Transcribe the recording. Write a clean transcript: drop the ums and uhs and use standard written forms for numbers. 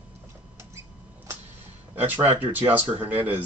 X-Fractor, Teoscar Hernandez,